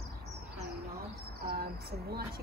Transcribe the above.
Hanging on. Some lighting.